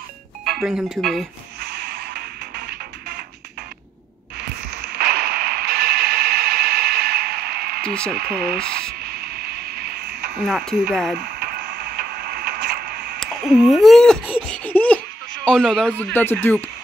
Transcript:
Bring him to me. Decent pulls. Not too bad. Oh no, that's a dupe.